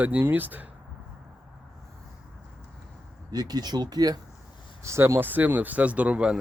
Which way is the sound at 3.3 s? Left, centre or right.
Right.